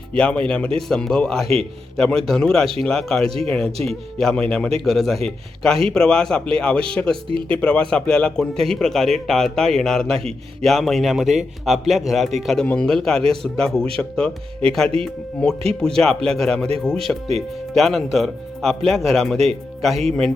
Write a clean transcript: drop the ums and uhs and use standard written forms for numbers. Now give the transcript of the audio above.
या महिन्यामध्ये संभव आहे. त्यामुळे धनुराशीला काळजी घेण्याची या महिन्यामध्ये गरज आहे. काही प्रवास आपले आवश्यक असतील, ते प्रवास आपल्याला कोणत्याही प्रकारे टाळता येणार नाही. या महिन्यामध्ये आपल्या घरात एखादं मंगल कार्यसुद्धा होऊ शकतं, एखादी मोठी पूजा आपल्या घरामध्ये होऊ शकते. त्यानंतर आपल्या घरामध्ये काही.